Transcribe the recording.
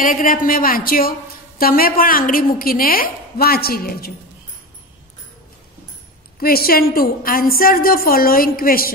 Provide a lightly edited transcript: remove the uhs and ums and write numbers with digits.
Paragraph મેં વાંચ્યો, તમે પણ આંગળી મૂકીને વાંચી લેજો. Question 2. Answer the following question.